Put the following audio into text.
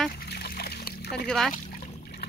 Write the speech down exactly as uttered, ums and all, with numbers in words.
Как дела?